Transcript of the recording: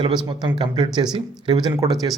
Syllabus మొత్తం complete చేసి revision కూడా చేసి.